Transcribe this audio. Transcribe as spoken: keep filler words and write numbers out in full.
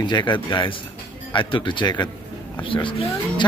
Jacket, guys. I took the jacket upstairs.